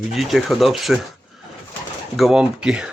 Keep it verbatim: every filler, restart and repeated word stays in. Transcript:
Widzicie, hodowcy, gołąbki.